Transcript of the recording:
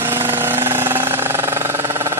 (no speech)